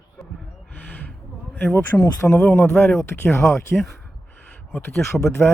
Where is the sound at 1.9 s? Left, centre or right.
Left.